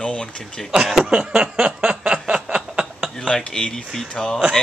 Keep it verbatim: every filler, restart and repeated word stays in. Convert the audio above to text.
No one can kick that. You're like eighty feet tall.